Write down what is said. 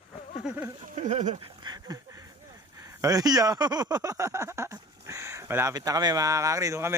Ay, yaw. Malapit na kami mga kakri. Doon kami.